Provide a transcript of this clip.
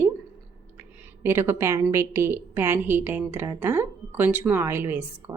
వేరొక ప్యాన్ పెట్టి pan heat అయిన తర్వాత కొంచెం ఆయిల్ వేసుకోవాలి.